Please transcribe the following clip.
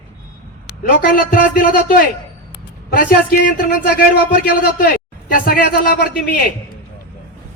लोकांना त्रास दिला जातोय, प्रशासकीय यंत्रणांचा गैरवापर केला जातोय, त्या सगळ्याचा लाभार्थी मी आहे.